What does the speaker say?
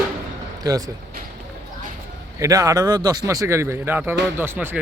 ঠিক আছে। এটা 18 10 মাসের গাড়ি ভাই, এটা 18 10 মাসের গাড়ি।